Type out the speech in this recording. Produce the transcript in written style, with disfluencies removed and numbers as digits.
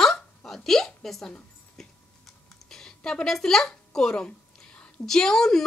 ଅଧିବେଶନ। ତାପରେ ଆସିଲା କୋରମ। ଯେଉଁ।